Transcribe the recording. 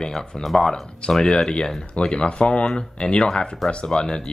Up from the bottom. So let me do that again. Look at my phone, and you don't have to press the button.